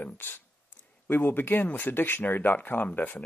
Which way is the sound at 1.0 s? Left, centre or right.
Left.